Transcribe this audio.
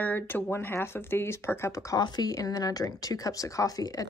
To 1/2 of these per cup of coffee, and then I drink 2 cups of coffee a